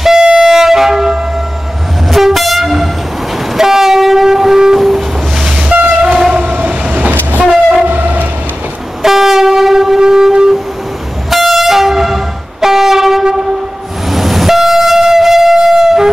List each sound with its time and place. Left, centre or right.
0.2 s music: centre
2.0 s train: centre
5.7 s train: right
9.0 s train: centre
11.2 s train: centre
14.1 s train: centre